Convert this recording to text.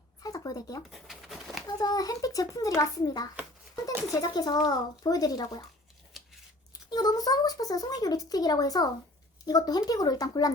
살짝 보여드릴게요. 짜잔, 햄픽 제품들이 왔습니다. 콘텐츠 제작해서 보여드리려고요. 이거 너무 써보고 싶었어요. 송혜교 립스틱이라고 해서 이것도 햄픽으로 일단 골랐는데.